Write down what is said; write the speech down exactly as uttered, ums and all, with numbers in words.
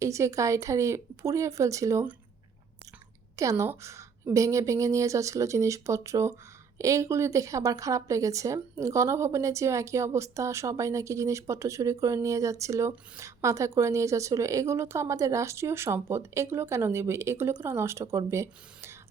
এই যে গাড়ি-ঠাড়ি পুড়িয়ে ফেলছিল কেন? ভেঙে ভেঙে নিয়ে যাচ্ছিল জিনিসপত্র। এইগুলি দেখে আবার খারাপ লেগেছে। গণভবনে যেও একই অবস্থা, সবাই নাকি জিনিসপত্র চুরি করে নিয়ে যাচ্ছিল, মাথায় করে নিয়ে যাচ্ছিল। এগুলো তো আমাদের রাষ্ট্রীয় সম্পদ, এগুলো কেন নেবে? এগুলো কেন নষ্ট করবে?